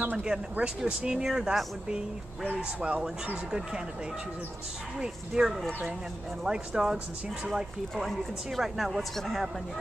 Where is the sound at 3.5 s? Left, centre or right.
Centre.